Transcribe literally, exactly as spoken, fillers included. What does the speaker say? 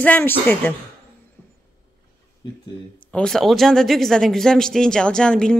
Güzelmiş dedim. Bitti. Olsa, Olcan da diyor ki zaten güzelmiş deyince alacağını bilmiyor.